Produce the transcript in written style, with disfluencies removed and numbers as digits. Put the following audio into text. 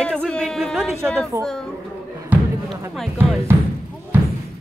We've known each other for, I don't even know how Oh my God.